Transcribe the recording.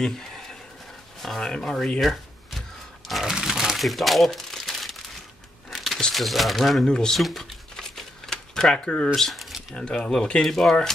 MRE here. Paper towel. This is ramen noodle soup, crackers, and a little candy bar.